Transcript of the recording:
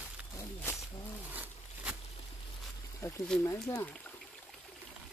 Olha só. Aqui vem mais água.